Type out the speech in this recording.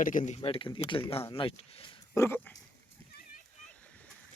బయటకింది, బయటకింది, ఇట్లది. Night ఉరుకు.